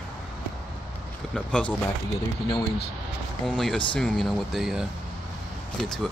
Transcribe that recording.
Putting a puzzle back together, you can always only assume, you know, what they did to it.